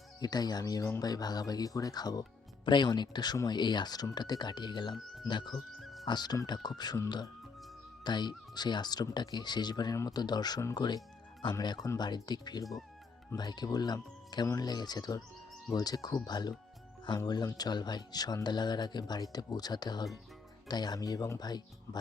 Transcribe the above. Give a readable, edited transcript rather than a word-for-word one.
এটাই আমি এবং ভাই ভাগাভাগি করে খাবো। প্রায় অনেকটা সময় এই আশ্রমটাতে কাটিয়ে গেলাম। দেখো, আশ্রমটা খুব সুন্দর। তাই সেই আশ্রমটাকে শেষবারের মতো দর্শন করে আমরা এখন বাড়ির দিক ফিরবো। ভাইকে বললাম, কেমন লেগেছে তোর? বলছে খুব ভালো। আমি বললাম, চল ভাই, সন্ধ্যা লাগার আগে বাড়িতে পৌঁছাতে হবে। তাই আমি এবং ভাই।